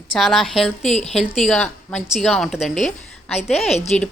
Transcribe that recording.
చాలా హెల్తీగా మంచిగా ఉంటుందండి. అయితే జీడి.